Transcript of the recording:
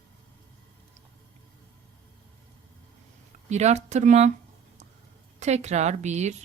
Bir arttırma, tekrar bir.